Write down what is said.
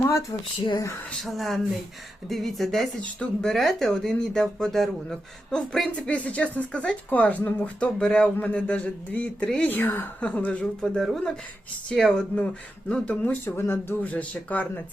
Аромат вообще шалений. Дивіться, 10 штук берете, один йде в подарунок. Ну, в принципі, якщо чесно сказати, кожному, хто бере, у мене навіть 2-3, я ложу в подарунок ще одну. Ну, тому що вона дуже шикарна.